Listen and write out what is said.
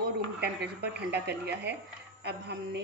Room temperature पर ठंडा कर लिया है। अब हमने।